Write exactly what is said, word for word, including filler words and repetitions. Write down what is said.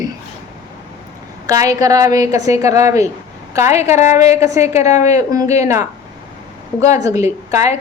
काय करावे कसे करावे, काय करावे कसे करावे उमगेना उगा जगले. काय.